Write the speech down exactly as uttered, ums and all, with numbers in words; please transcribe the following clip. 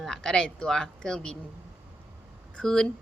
ล่ะก็ได้ตั๋วเครื่องบินคืน